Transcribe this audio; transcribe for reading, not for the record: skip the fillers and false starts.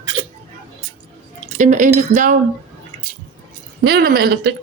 Eh, mainit daw. Meron naman electric.